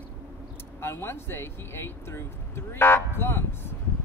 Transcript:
On Wednesday, he ate through 3 plums.